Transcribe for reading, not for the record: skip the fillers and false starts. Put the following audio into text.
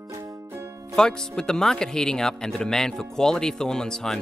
Folks, with the market heating up and the demand for quality Thornlands homes